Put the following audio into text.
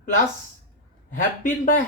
Plus have been বা।